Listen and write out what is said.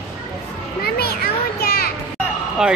Mommy, I want that. All right.